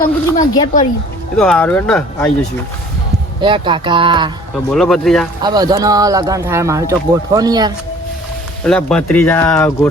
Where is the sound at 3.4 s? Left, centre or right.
Centre.